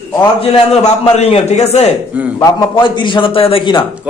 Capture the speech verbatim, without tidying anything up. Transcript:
Original বাপ মা ring এর, ঠিক আছে? বাপ মা পঁয়ত্রিশ হাজার টাকা দেয় কিনা।